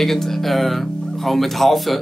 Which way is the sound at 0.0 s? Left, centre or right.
Centre.